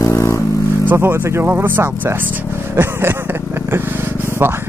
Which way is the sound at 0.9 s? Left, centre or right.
Right.